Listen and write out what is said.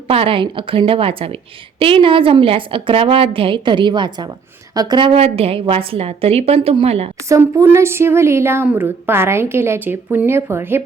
पारायण अखंड वाचावे. ते न जमल्यास 11वा अध्याय तरी वाचावा. 11वा अध्याय वाचला तरी पण तुम्हाला संपूर्ण शिवलीला अमृत पारायण केल्याचे पुण्यफळ हे.